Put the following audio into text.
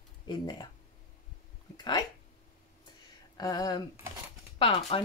in there. Okay. But I